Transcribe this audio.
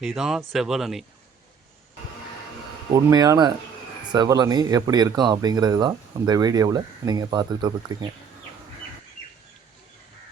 இதுதான் செவ்வழனி. உண்மையான செவ்வழனி எப்படி இருக்கும் அப்படிங்கிறது தான் இந்த வீடியோவில் நீங்கள் பார்த்துக்கிட்டு இருக்கிறீங்க.